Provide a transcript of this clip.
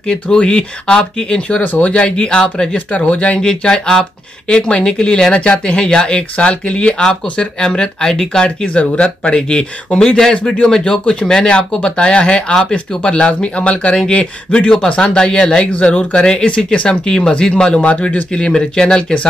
के थ्रू ही आपकी इंश्योरेंस हो जाएगी, आप रजिस्टर हो जाएंगे। चाहे आप एक महीने के लिए लेना चाहते हैं या एक साल के लिए, आपको सिर्फ एमिरेट ID card की जरूरत पड़ेगी। उम्मीद है इस वीडियो में जो कुछ मैंने आपको बताया है आप इसके ऊपर लाजमी अमल करेंगे। वीडियो पसंद आई है लाइक जरूर करें। इसी किस्म की मजीद मालूमात वीडियो के लिए मेरे चैनल के साथ।